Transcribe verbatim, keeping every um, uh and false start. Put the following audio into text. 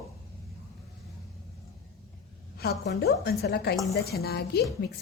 ಹಾಕ್ಕೊಂಡು ಒಂದ್ಸಲ ಕೈಯಿಂದ ಚೆನ್ನಾಗಿ ಮಿಕ್ಸ್.